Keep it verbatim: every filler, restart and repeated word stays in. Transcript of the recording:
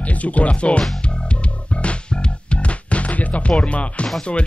En su corazón. Y de esta forma pasó el